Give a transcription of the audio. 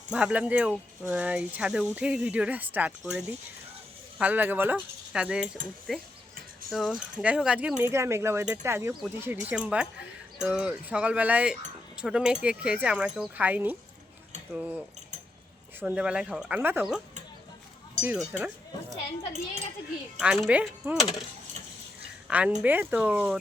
ভাবলাম যে এই ছাদে উঠেই ভিডিওটা স্টার্ট করে দিই, ভালো লাগে বলো ছাদে উঠতে। তো যাই হোক, আজকে মেঘলা মেঘলা ওয়েদারটা, আজকে 25শে ডিসেম্বর। তো সকালবেলায় ছোটো মেয়ে কেক খেয়েছে, আমরা কেউ খাইনি, তো সন্ধেবেলায় খাবো। আনবা তো গো? কি গো না আনবে? আনবে তো।